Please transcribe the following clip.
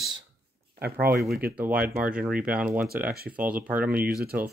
I probably would get the wide margin rebound once it actually falls apart. I'm going to use it till it